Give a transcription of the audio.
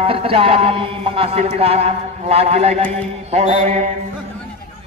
Terjadi menghasilkan lagi-lagi poin.